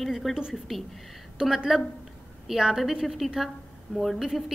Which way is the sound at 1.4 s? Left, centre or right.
Centre.